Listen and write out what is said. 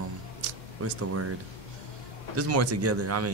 What's the word? Just more together.